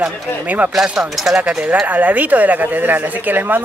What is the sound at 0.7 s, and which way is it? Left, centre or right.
Speech, centre.